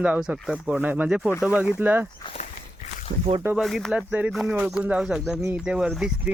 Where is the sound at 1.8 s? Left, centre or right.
Right.